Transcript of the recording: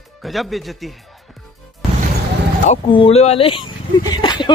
गजब बेइज्जती है। आओ कूड़े वाले।